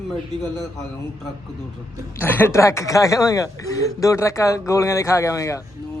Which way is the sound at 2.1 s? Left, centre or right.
Centre.